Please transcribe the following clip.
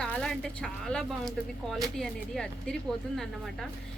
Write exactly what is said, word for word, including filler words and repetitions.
చాలా అంటే చాలా బాగుంటుంది. క్వాలిటీ అనేది అద్దిరిపోతుంది అన్నమాట.